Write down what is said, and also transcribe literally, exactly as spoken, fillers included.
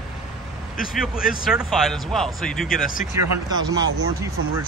This vehicle is certified as well, so you do get a six-year, hundred thousand mile warranty from Original.